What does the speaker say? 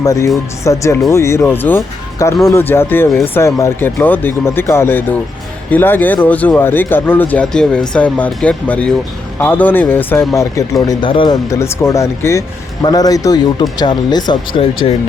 మరియు సజ్జలు ఈరోజు కర్నూలు జాతీయ వ్యవసాయ మార్కెట్లో దిగుమతి కాలేదు. ఇలాగే రోజువారీ కర్నూలు జాతీయ వ్యవసాయ మార్కెట్ మరియు ఆదోని వ్యవసాయ మార్కెట్లోని ధరలను తెలుసుకోవడానికి మన రైతు యూట్యూబ్ ఛానల్ని సబ్స్క్రైబ్ చేయండి.